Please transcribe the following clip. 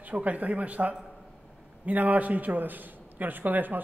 紹介いただきました皆川慎一郎です。よろしくお願いします。